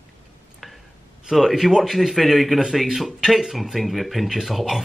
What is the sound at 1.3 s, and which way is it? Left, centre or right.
Speech, centre.